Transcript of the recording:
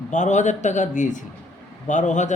12,000 টাকা দিয়েছিলেন। 12,000।